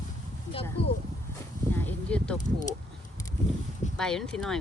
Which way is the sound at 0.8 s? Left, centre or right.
Left.